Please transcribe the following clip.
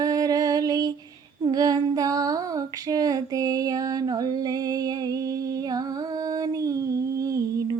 ಗಂಧಾಕ್ಷತೆಯ ನೊಲ್ಲೆಯಯ್ಯ ನೀನು.